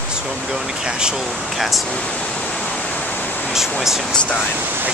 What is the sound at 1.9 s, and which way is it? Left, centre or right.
Pink noise, centre.